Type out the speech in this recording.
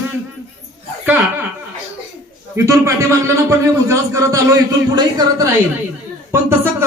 का इथून पाठीमागल्यानं पण मी मुजराच करत आलो, इथून पुढेही करत राहील, पण तसं.